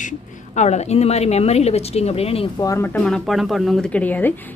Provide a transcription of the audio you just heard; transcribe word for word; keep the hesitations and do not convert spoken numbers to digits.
அவ்வளோதான். இந்த மாதிரி மெமரியில் வச்சுட்டிங்க அப்படின்னா நீங்கள் ஃபார்மெட்டை மனப்பாடம் பண்ணணுங்கிறது கிடையாது.